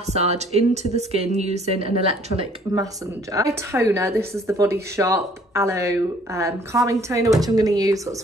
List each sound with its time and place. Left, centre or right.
0.0 s a woman's voice: right